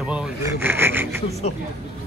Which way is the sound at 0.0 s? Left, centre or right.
Centre.